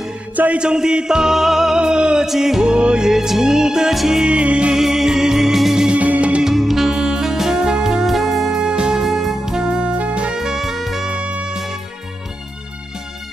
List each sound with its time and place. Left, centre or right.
0.6 s music: centre
1.8 s music: right
2.2 s music: centre
2.6 s music: right
3.1 s music: centre
3.9 s music: centre
4.2 s music: right
4.7 s music: centre
5.9 s music: right
6.4 s music: centre
6.9 s music: centre
10.3 s music: centre
11.1 s music: right